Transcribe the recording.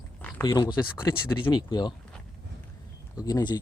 뭐 이런 곳에 스크래치들이 좀 있고요. 여기는 이제